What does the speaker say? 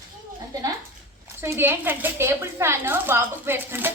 అంతేనా? సో ఇది ఏంటంటే టేబుల్ ఫ్యాన్ బాబుకి వేస్తుంటే.